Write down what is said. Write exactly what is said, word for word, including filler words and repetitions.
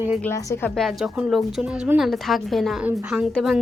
গ্লাসে খাবে, আর যখন লোকজন আসবে নাহলে থাকবে না, ভাঙতে ভাঙতে।